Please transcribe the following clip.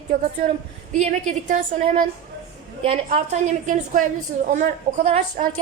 Yok, atıyorum bir yemek yedikten sonra hemen yani artan yemeklerinizi koyabilirsiniz. Onlar o kadar aç.